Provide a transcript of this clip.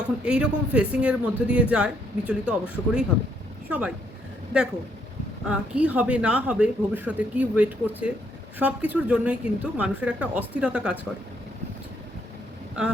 যখন এইরকম ফেসিংয়ের মধ্যে দিয়ে যায়, বিচলিত অবশ্য করেই হবে সবাই। দেখো, কি হবে না হবে, ভবিষ্যতে কি ওয়েট করছে, সব কিছুর জন্যই কিন্তু মানুষের একটা অস্থিরতা কাজ করে।